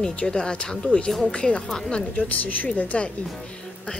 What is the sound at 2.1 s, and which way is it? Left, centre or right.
Speech, left.